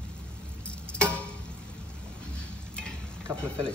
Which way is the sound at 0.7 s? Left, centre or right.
Centre.